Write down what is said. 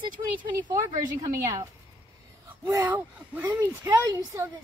The 2024 version coming out? Well, let me tell you something.